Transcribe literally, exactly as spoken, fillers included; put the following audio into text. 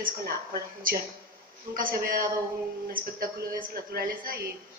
Con la, con la función. Nunca se había dado un espectáculo de esa naturaleza y